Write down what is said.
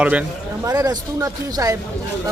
બેન? અમારે રસ્તું નથી સાહેબ.